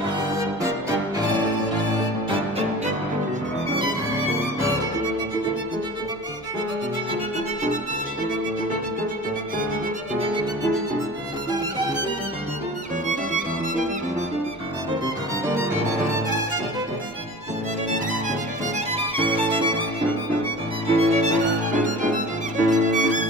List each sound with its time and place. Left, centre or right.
10.1 s violin: centre
13.1 s music: right
15.4 s music: centre
18.9 s music: centre
20.8 s music: right